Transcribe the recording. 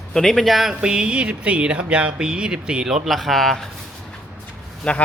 ตัวนี้เป็นยางปี 24 นะครับ ยางปี 24 ลดราคา นะครับ